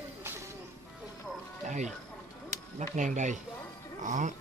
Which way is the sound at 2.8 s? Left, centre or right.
Right.